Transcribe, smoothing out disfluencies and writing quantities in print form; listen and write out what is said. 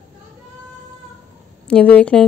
ये देख लें।